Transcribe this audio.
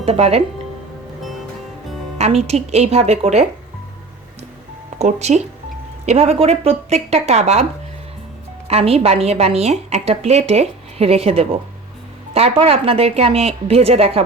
পারেন। আমি ঠিক এইভাবে করে করছি। এভাবে করে প্রত্যেকটা কাবাব আমি বানিয়ে বানিয়ে একটা প্লেটে রেখে দেব। তারপর আপনাদেরকে আমি ভেজে দেখাবো।